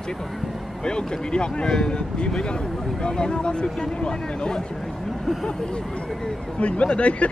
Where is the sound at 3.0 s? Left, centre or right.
Left.